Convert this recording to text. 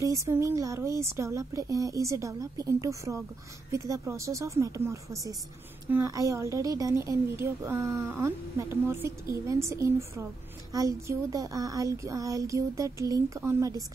Free swimming larvae is developed into frog with the process of metamorphosis. I already done a video on metamorphic events in frog. I'll give that link on my description.